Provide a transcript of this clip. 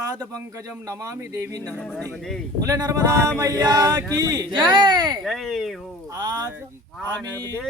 पाद पंकजम नमामि देवी नर्मदे. बोले नर्मदा मैया की जय. जय हो. आज आम्ही.